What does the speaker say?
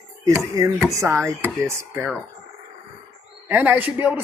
is inside this barrel. And I should be able to